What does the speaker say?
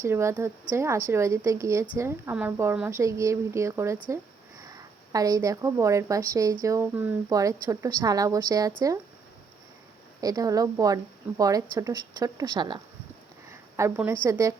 আশীর্বাদ হচ্ছে, আশীর্বাদ দিতে গিয়েছে আমার বরমশাই, গিয়ে ভিডিও করেছে। আর এই দেখো বরের পাশে এই যে বরের ছোট্ট শালা বসে আছে, এটা হলো বরের ছোট ছোট্ট শালা। আর বোনের সাথে।